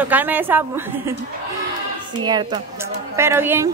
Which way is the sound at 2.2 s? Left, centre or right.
Centre.